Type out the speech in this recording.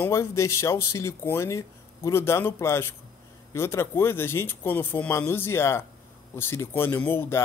Não vai deixar o silicone grudar no plástico. E outra coisa, a gente quando for manusear o silicone, moldar